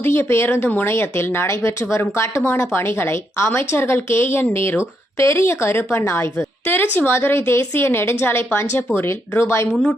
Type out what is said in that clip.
புதிய பேருந்து முனையத்தில் நடைபெற்று வரும் கட்டுமான பணிகளை அமைச்சர்கள் KN Nehru, பெரிய கருப்பன் ஆய்வு. திருச்சி மதுரை தேசிய நெடுஞ்சாலை பஞ்சப்பூரில் ரூபாய்.